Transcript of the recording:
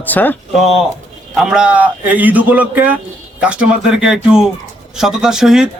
আচ্ছা, তো আমরা এই ঈদ উপলক্ষে কাস্টমারদেরকে একটু সততার সহিত।